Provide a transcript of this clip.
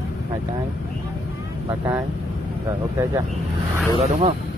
Hai cái, ba cái. Rồi ok chưa? Đủ rồi đúng không?